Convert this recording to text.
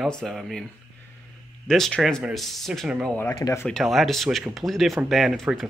Else though, I mean, this transmitter is 600 milliwatt. I can definitely tell. I had to switch completely different band and frequency.